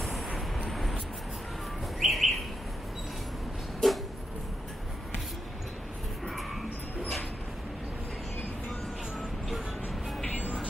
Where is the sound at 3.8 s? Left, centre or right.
Centre.